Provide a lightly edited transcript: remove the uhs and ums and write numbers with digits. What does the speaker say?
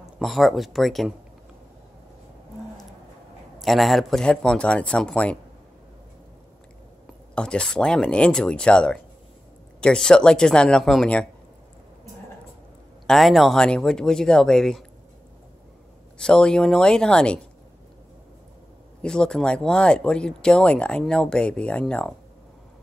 My heart was breaking. And I had to put headphones on at some point. Oh, just slamming into each other. There's so, like, there's not enough room in here. I know, honey. Where'd you go, baby? Solo, you annoyed, honey? He's looking like, what? What are you doing? I know, baby. I know.